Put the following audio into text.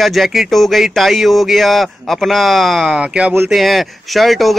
Jacket हो गई, tie हो गया, अपना क्या बोलते हैं शर्ट हो।